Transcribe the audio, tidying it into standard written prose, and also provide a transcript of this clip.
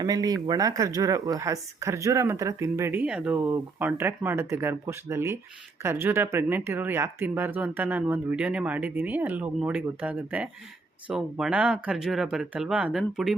ಆಮೇಲೆ ಈ ಒಣ ಖರ್ಜೂರ, ಖರ್ಜೂರ ಮಾತ್ರ ತಿನ್ನಬೇಡಿ, ಅದು ಕಾಂಟ್ರಾಕ್ಟ್ ಮಾಡುತ್ತೆ ಗರ್ಭಕೋಶದಲ್ಲಿ. ಖರ್ಜೂರ ಪ್ರೆಗ್ನೆಂಟ್ ಇರೋರು ಯಾಕೆ ತಿನ್ನಬಾರ್ದು ಅಂತ ನಾನು ಒಂದು ವಿಡಿಯೋನೇ ಮಾಡಿದ್ದೀನಿ, ಅಲ್ಲಿ ಹೋಗಿ ನೋಡಿ ಗೊತ್ತಾಗುತ್ತೆ. ಸೊ ಒಣ ಖರ್ಜೂರ ಬರುತ್ತಲ್ವ, ಅದನ್ನು ಪುಡಿ.